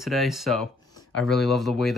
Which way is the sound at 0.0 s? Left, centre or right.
Centre.